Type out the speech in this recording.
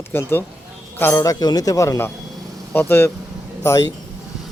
কিন্তু কারোটা কেউ নিতে পারে না। অতএব তাই।